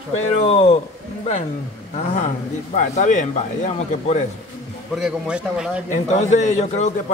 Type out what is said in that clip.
Pero, bueno, ajá, va, está bien, va, digamos que por eso. Porque como esta volada es bien Entonces yo creo que